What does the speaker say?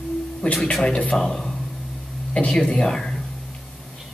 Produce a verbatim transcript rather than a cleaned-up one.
Which we tried to follow. And here they are.